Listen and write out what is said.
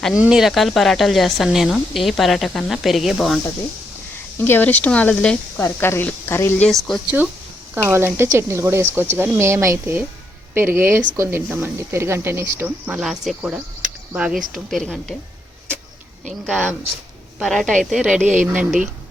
అన్ని రకాల పరాటాలు చేస్తాను నేను. ఏ పరాటా కన్నా పెరిగే బాగుంటుంది. ఇంకెవరిష్టం వాళ్ళదిలే. కర్రీలు చేసుకోవచ్చు, కావాలంటే చట్నీలు కూడా వేసుకోవచ్చు. కానీ మేమైతే పెరుగే వేసుకొని తింటామండి. పెరుగు అంటేనే ఇష్టం. మా లాస్య కూడా బాగా ఇష్టం పెరుగు అంటే. ఇంకా పరాటా అయితే రెడీ అయిందండి.